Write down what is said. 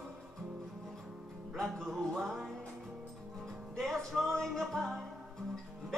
Black or white, they're throwing a pie.